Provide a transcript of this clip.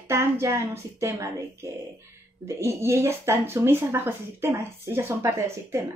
Están ya en un sistema de que y ellas están sumisas bajo ese sistema, ellas son parte del sistema.